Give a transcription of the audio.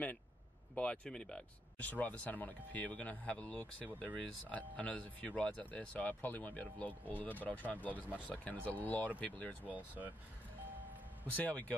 Meant buy too many bags. Just arrived at Santa Monica Pier. We're gonna have a look, see what there is. I know there's a few rides out there, so I probably won't be able to vlog all of it, but I'll try and vlog as much as I can. There's a lot of people here as well, so we'll see how we go.